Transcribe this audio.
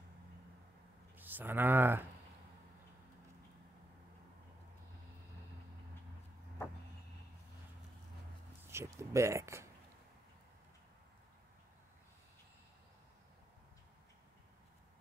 Sana. Check the back.